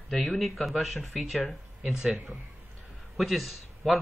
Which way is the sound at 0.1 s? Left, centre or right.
Centre.